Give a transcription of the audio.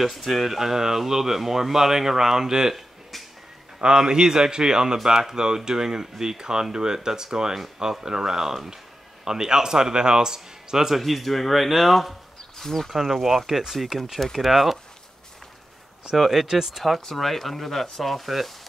Just did a little bit more mudding around it. He's actually on the back though doing the conduit that's going up and around on the outside of the house. So that's what he's doing right now. We'll kind of walk it so you can check it out. So it just tucks right under that soffit.